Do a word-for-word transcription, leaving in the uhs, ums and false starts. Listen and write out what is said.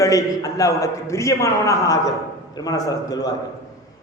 வழி அல்லாஹ் உனக்கு பிரியமானவனாக ஆகிறான். பெருமானார் சொல்வார்கள்.